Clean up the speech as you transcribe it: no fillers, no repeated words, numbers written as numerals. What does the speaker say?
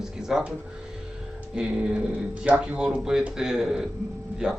Заклик. І як його робити, як